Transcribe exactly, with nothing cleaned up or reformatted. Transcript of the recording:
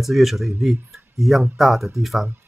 自月球的引力一样大的地方。